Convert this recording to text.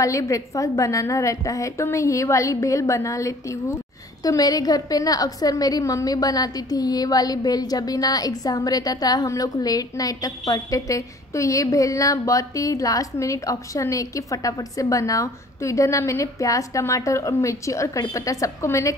वाली ब्रेकफास्ट बनाना रहता है तो मैं ये वाली भेल बना लेती हूँ। तो मेरे घर पे ना अक्सर मेरी मम्मी बनाती थी ये वाली भेल, जब भी ना एग्ज़ाम रहता था, हम लोग लेट नाइट तक पढ़ते थे, तो ये भेल ना बहुत ही last minute option है कि फटाफट से बनाओ। तो इधर ना मैंने प्याज, टमाटर और मिर्ची और कड़ी पत्ता सबको मैंने।